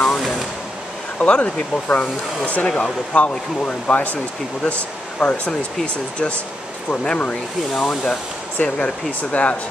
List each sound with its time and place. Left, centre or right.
0.2 s a sound: centre
1.2 s speech: left
6.9 s speech: left
7.7 s speech: centre
8.6 s speech: left